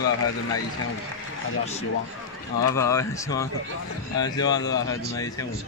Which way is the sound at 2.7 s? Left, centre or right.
Centre.